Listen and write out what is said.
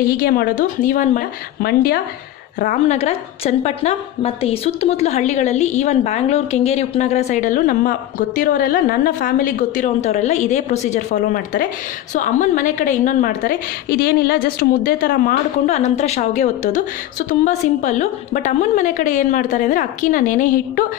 ಹೀಗೆ ಮಾಡೋದು. ಈವನ್ ಮಂಡ್ಯ, ರಾಮನಗರ, ಚನ್ನಪಟ್ಟಣ ಮತ್ತು ಈ ಸುತ್ತಮುತ್ತಲು ಹಳ್ಳಿಗಳಲ್ಲಿ, ಈವನ್ ಬ್ಯಾಂಗ್ಳೂರು, ಕೆಂಗೇರಿ ಉಪನಗರ ಸೈಡಲ್ಲೂ ನಮ್ಮ ಗೊತ್ತಿರೋರೆಲ್ಲ, ನನ್ನ ಫ್ಯಾಮಿಲಿಗೆ ಗೊತ್ತಿರೋವಂಥವರೆಲ್ಲ ಇದೇ ಪ್ರೊಸೀಜರ್ ಫಾಲೋ ಮಾಡ್ತಾರೆ. ಸೊ ಅಮ್ಮನ ಮನೆ ಕಡೆ ಇನ್ನೊಂದು ಮಾಡ್ತಾರೆ. ಇದೇನಿಲ್ಲ, ಜಸ್ಟ್ ಮುದ್ದೆ ಥರ ಮಾಡಿಕೊಂಡು ಅನಂತರ ಶಾವಿಗೆ ಒತ್ತೋದು. ಸೊ ತುಂಬ ಸಿಂಪಲ್ಲು. ಬಟ್ ಅಮ್ಮನ ಮನೆ ಕಡೆ ಏನು ಮಾಡ್ತಾರೆ ಅಂದರೆ ಅಕ್ಕಿನ ನೆನೆ ಇಟ್ಟು.